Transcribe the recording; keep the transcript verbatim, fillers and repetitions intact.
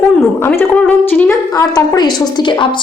কোন রুম? আমি তো কোনো রুম চিনি না। আর তারপরে স্বস্তিকে।